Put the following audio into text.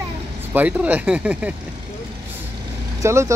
Spider है। चलो चलो।